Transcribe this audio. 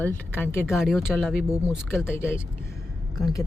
કારણ કે ગાડીઓ ચલાવવી બહુ મુશ્કેલ થઈ જાય છે, કારણ કે.